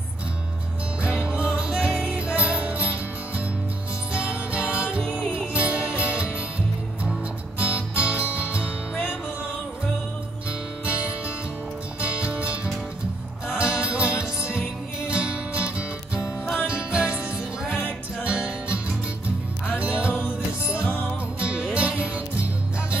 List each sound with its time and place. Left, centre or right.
1.0 s music: right
12.0 s music: right